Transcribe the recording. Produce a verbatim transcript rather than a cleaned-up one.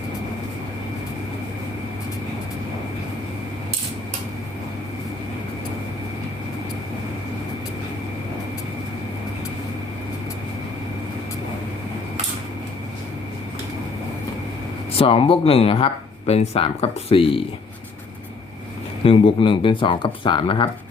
สองบวกหนึ่งนะครับ เป็นสามกับสี่ หนึ่งบวกหนึ่งเป็นสองกับสามนะครับ